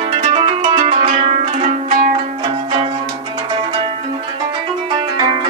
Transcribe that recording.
(no speech)